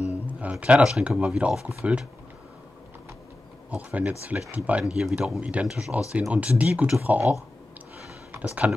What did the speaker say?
Kleiderschränke mal wieder aufgefüllt. Auch wenn jetzt vielleicht die beiden hier wiederum identisch aussehen. Und die gute Frau auch. Das kann